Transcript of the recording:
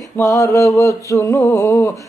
మారవచ్చును.